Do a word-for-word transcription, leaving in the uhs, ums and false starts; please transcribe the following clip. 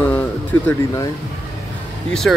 Uh, two thirty-nine. You sir.